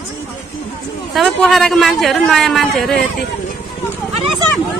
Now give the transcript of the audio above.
सबै पोखराको मान्छेहरू, नयाँ मान्छेहरू यति।